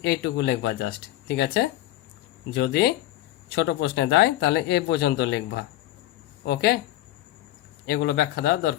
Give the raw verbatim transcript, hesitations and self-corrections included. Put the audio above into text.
এইটুকু লিখবা জাস্ট, ঠিক আছে? যদি ছোট প্রশ্নে দেয়, তাহলে এ পর্যন্ত লিখবা, ওকে? এগুলো ব্যাখ্যা দেওয়ার দরকার।